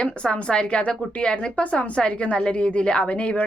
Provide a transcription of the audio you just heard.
സംസാരിക്കാത്ത കുട്ടിയായിരുന്നു, ഇപ്പൊ സംസാരിക്കും നല്ല രീതിയിൽ. അവനെ.